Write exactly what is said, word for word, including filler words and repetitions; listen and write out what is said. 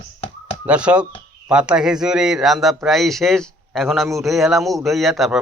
দর্শক, পাতলা খিচুড়ি রান্না প্রায় শেষ। এখন আমি উঠেই এলাম, উঠাইয়া তারপর।